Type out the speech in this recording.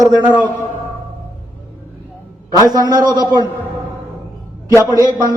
देणार आहोत? काय सांगणार आहोत आपण की आपण एक?